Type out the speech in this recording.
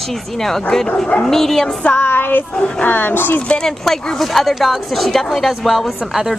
She's, you know, a good medium size. She's been in playgroup with other dogs, so she definitely does well with some other